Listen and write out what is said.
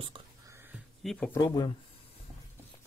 И попробуем.